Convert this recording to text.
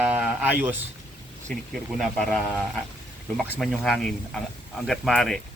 Ayos, sinecure ko na para lumakas man yung hangin hanggat maaari.